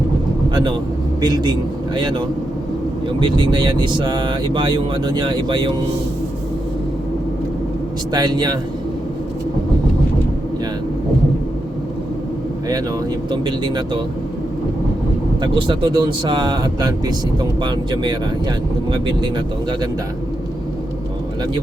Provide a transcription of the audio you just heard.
Ano, building. Ayan oh. Yung building na yan is iba yung ano niya, iba yung style niya. Yan. Ayan oh, yung tong building na to. Tagos na to doon sa Atlantis, itong Palm Jumeirah. Yan, yung mga building na to, ang gaganda. Oh, alam niyo.